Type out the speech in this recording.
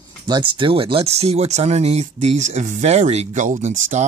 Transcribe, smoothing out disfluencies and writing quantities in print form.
Let's do it. Let's see what's underneath these very golden stars.